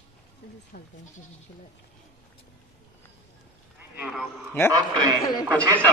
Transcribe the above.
He?